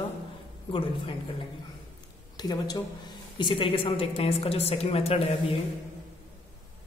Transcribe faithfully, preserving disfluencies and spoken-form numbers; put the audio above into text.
Goodwill find कर लेंगे। ठीक है बच्चों, इसी तरीके से हम देखते हैं इसका जो सेकंड मेथड है अभी ये।